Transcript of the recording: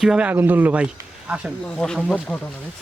কিভাবে আগুন ধরলো ভাই? আসেন, অসম্ভব ঘটনা।